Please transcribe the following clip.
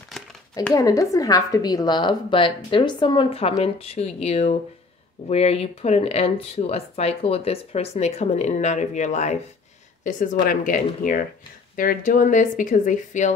Again, it doesn't have to be love, but there's someone coming to you where you put an end to a cycle with this person. They come in and out of your life. This is what I'm getting here. They're doing this because they feel